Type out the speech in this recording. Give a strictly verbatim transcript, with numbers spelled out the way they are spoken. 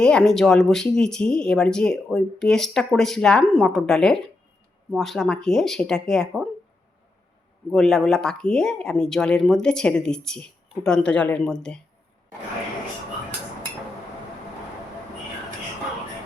আমি জল বসিয়ে দিয়েছি। এবার যে ওই পেস্টটা করেছিলাম মটর ডালের মশলা মাখিয়ে, সেটাকে এখন গোল্লা গোল্লা পাকিয়ে আমি জলের মধ্যে ছেড়ে দিচ্ছি, ফুটন্ত জলের মধ্যে।